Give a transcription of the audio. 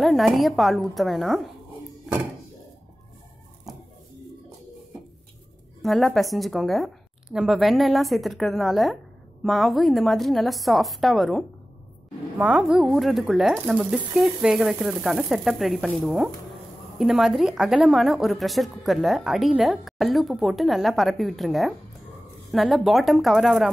நிறைய பால் ஊற்ற வேணாம். நல்லா பிசைஞ்சுக்கோங்க. நம்ம வெண்ணெய்லாம் சேர்த்துருக்கிறதுனால மாவு இந்த மாதிரி நல்லா சாஃப்டாக வரும். மாவு ஊறுறதுக்குள்ளே நம்ம பிஸ்கெட் வேக வைக்கிறதுக்கான செட்டப் ரெடி பண்ணிடுவோம். இந்த மாதிரி அகலமான ஒரு ப்ரெஷர் குக்கரில் அடியில் கல்லுப்பு போட்டு நல்லா பரப்பி விட்டுருங்க. நல்லா பாட்டம் கவர் ஆகிற.